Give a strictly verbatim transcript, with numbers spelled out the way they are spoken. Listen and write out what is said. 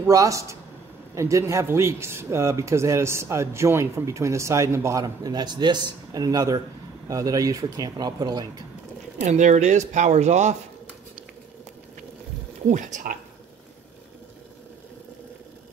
Rust and didn't have leaks uh, because they had a, a join from between the side and the bottom. And that's this and another uh, that I use for camping. I'll put a link. And there it is, power's off. Ooh, that's hot.